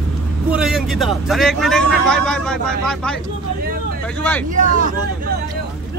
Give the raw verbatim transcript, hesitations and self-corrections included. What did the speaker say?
वो रही अंकिता। अरे एक मिनट एक मिनट, भाई भाई भाई भाई भाई भाई फैजू भाई।